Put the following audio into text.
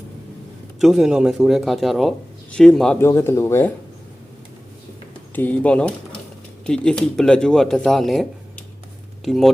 ကြိုးစင်တော့မယ်ဆိုတဲ့အခါကျတော့ရှေ့မှာပြောခဲ့သလိုပဲဒီပေါ့နော်ဒီ AC plug ကြိုးကတစနဲ့ဒီ